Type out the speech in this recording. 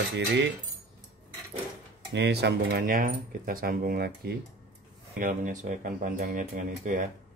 Kiri. Ini sambungannya kita sambung lagi, tinggal menyesuaikan panjangnya dengan itu ya.